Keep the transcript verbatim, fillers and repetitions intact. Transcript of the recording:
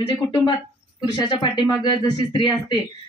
म्हणजे कुटुंबात पुरुषाच्या पाठीमागं जशी स्त्री असते.